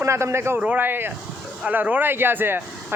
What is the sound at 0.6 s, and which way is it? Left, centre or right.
Speech, right.